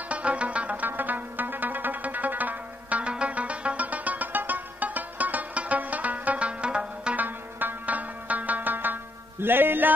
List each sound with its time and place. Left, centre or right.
0.1 s music: right
7.2 s music: right